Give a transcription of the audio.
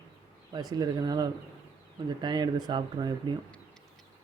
பசியில் இருக்கனால கொஞ்சம் டைம் எடுத்து சாப்பிட்ருவோம் எப்படியும்.